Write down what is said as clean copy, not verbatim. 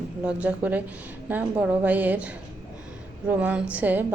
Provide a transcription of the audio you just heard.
লজ্জা করে না বড় ভাইয়ের রোমান্সে।